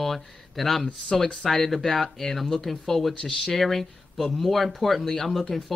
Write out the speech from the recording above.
On that I'm so excited about and I'm looking forward to sharing. But more importantly, I'm looking forward.